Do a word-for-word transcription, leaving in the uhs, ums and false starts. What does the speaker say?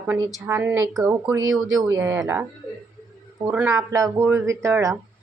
आपण हे छान एक उकळी येऊ देऊया याला. पूर्ण आपला गूळ वितळला.